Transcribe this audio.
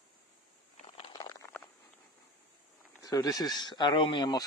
So this is Aromia